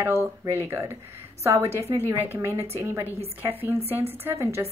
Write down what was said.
Really good. So I would definitely recommend it to anybody who's caffeine sensitive and just